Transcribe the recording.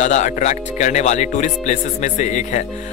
ज़्यादा अट्रैक्ट करने वाले टूरिस्ट प्लेसेस में से एक है।